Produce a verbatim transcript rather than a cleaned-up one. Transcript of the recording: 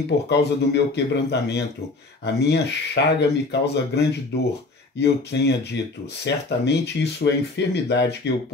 Por causa do meu quebrantamento. A minha chaga me causa grande dor. E eu tenha dito: certamente isso é enfermidade que eu